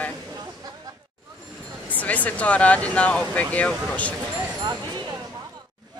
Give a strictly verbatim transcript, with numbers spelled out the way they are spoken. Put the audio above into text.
Sve se to radi na O P G-u Grušek.